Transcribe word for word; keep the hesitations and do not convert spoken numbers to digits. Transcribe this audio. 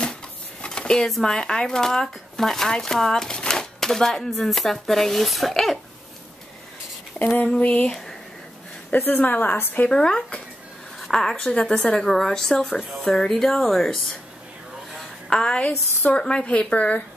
Is my iRock, my iTop, the buttons and stuff that I use for it. And then we, this is my last paper rack. I actually got this at a garage sale for thirty dollars. I sort my paper.